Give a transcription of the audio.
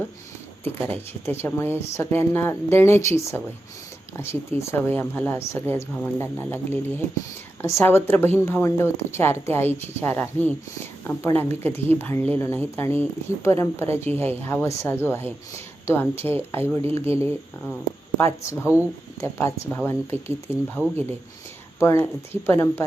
ती करायची. त्याच्यामुळे सगळ्यांना देण्याची सवय, अशी ती सवय आम्हाला सगळ्याच भावंडांना लागलेली आहे. सावत्र बहीण भावंड होतो, चार त्या आईची, चार आम्ही, पण आम्ही कधीही भांडलेलो नाहीत. आणि ही परंपरा जी आहे, हा वसा जो आहे तो आमचे आईवडील गेले, पाच भाऊ, त्या पाच भावांपैकी तीन भाऊ गेले, पण ही परंपरा.